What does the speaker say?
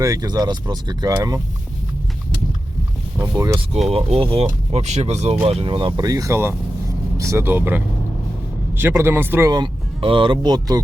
Рейки зараз проскакаємо. Обов'язково. Ого, взагалі без зауважень вона приїхала. Все добре. Ще продемонструю вам роботу.